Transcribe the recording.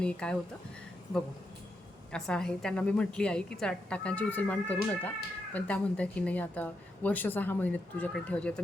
काय होतं बघू, असं आहे. त्यांना मी म्हटली आहे की टाकांची उचलमांड करू नका, पण त्या म्हणतात की नाही, आता वर्ष 6 महिने तुझ्याकडे ठेवायचे. तर.